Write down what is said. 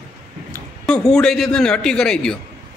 Food આવી તને હટી કરાવી દો.